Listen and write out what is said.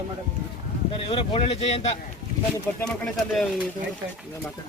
Sir, ಇವರೇ ಬೋಡಳ್ಳಿ ಜೈ ಅಂತ sir, ನೀವು ಪರಿಚಯ ಮಾಡ್ಕೊಳ್ಳಿ ಸರ್.